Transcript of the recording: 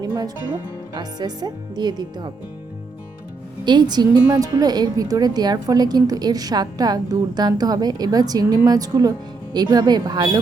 মাছগুলো আস্তে আস্তে দিয়ে দিতে হবে। এই চিংড়ি মাছগুলো এর ভিতরে দেওয়ার ফলে কিন্তু এর স্বাদটা দুর্দান্ত হবে। এবার চিংড়ি মাছগুলো এইভাবে ভালো।